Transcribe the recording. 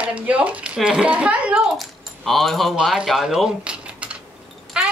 Làm vốn. Chơi hết luôn. Ôi thôi quá trời luôn.